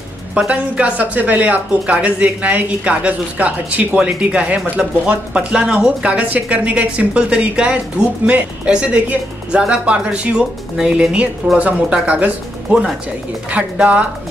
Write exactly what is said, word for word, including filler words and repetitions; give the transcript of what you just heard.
पतंग का सबसे पहले आपको कागज देखना है कि कागज उसका अच्छी क्वालिटी का है, मतलब बहुत पतला ना हो। कागज चेक करने का एक सिंपल तरीका है, धूप में ऐसे देखिए, ज्यादा पारदर्शी हो नहीं लेनी है, थोड़ा सा मोटा कागज होना चाहिए। ठड्डा।